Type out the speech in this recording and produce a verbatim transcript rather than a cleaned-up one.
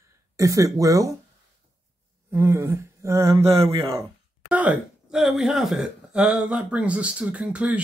If it will. Mm, and there we are. So, there we have it. Uh, that brings us to the conclusion.